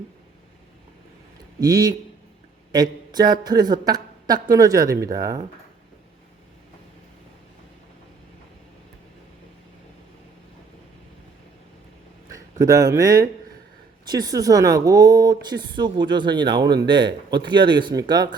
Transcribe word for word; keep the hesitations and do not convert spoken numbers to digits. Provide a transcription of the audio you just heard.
이 액자 틀에서 딱딱 끊어져야 됩니다. 그 다음에 치수선하고 치수 보조선이 나오는데 어떻게 해야 되겠습니까?